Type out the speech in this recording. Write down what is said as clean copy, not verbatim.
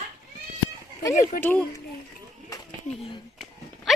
Ano to?